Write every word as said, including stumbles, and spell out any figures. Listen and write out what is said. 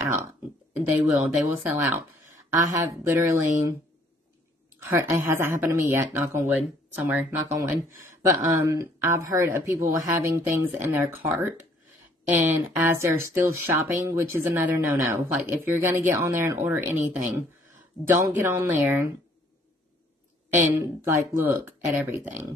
out. They will. They will sell out. I have literally heard, it hasn't happened to me yet, knock on wood, somewhere, knock on wood. But um, I've heard of people having things in their cart, and as they're still shopping, which is another no-no. Like, if you're gonna get on there and order anything, don't get on there and, like, look at everything.